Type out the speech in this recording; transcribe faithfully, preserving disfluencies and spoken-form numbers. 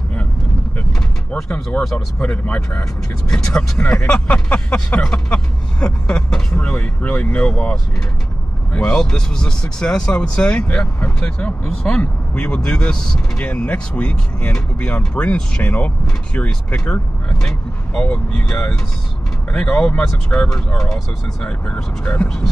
Yeah. If worse comes to worse, I'll just put it in my trash, which gets picked up tonight anyway. So it's really, really no loss here. Nice. Well, this was a success, I would say. Yeah, I would say so. It was fun. We will do this again next week, and it will be on Brennan's channel, The Curious Picker. I think all of you guys, I think all of my subscribers are also Cincinnati Picker subscribers.